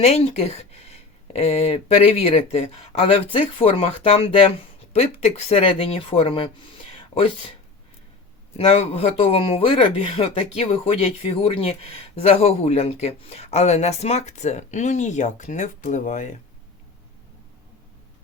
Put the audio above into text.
Рівненьких перевірити, але в цих формах, там, де пиптик всередині форми, ось на готовому виробі такі виходять фігурні загогулянки. Але на смак це ну ніяк не впливає.